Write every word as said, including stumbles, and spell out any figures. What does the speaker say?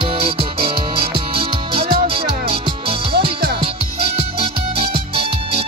Alyosha! Lolita!